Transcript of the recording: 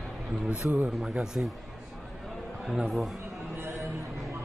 Mana bu zo'r magazin. Mana bu.